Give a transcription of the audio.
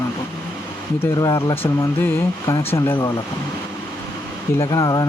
మిగతా 26 లక్షల మంది కనెక్షన్ లేదు వాళ్ళకు. ఈ లెక్కన 60.